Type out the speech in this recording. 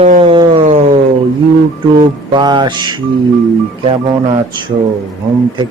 ইউটিউববাসী, কেমন আছো? হোম থেকে।